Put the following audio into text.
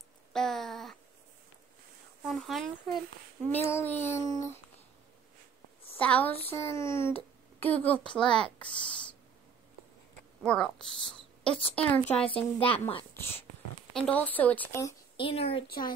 100 million thousand Googolplex worlds. It's energizing that much. And also it's energizing.